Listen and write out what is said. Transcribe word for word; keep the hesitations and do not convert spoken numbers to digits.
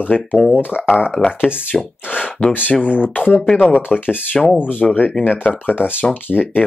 répondre à la question. Donc si vous vous trompez dans votre question, vous aurez une interprétation qui est